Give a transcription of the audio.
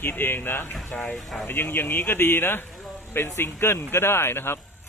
คิดเองนะ ใช่ครับ อย่างนี้ก็ดีนะ เป็นซิงเกิลก็ได้นะครับ